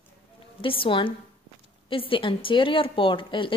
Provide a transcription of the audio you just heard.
This one is the anterior border.